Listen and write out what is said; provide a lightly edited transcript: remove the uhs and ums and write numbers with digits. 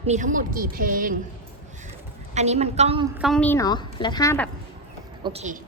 มีทั้งหมดกี่เพลง อันนี้มันกล้องกล้องนี่เนาะ แล้วถ้าแบบ โอเค